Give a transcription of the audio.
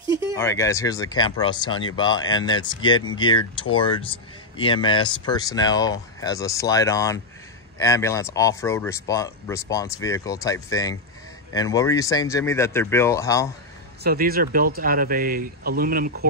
All right, guys, here's the camper I was telling you about, and it's getting geared towards EMS personnel as a slide-on ambulance off-road response vehicle type thing. And what were you saying, Jimmy, that they're built how? So these are built out of a aluminum core.